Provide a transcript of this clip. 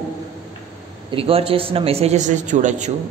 Recover చేస్తున్న messages చూడొచ్చు.